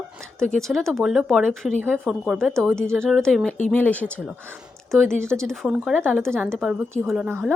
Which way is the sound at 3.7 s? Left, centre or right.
Left.